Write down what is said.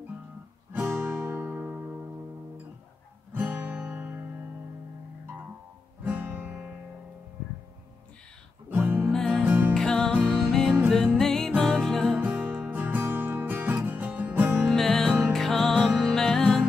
One man come in the name of love. One man come and